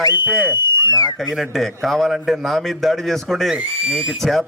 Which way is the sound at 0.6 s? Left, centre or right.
Left.